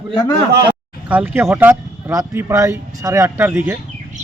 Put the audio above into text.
কালকে হঠাৎ রাত্রি প্রায় 8:30টার দিকে।